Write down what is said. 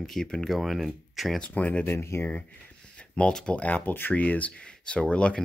Keeping going and transplanted in here. Multiple apple trees. So we're looking